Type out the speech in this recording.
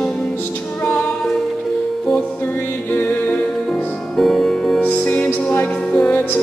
Tried for 3 years, seems like 30.